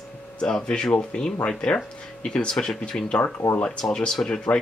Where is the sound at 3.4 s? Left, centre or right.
Left.